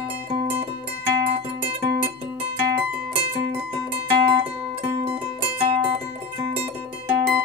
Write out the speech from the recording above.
(no speech)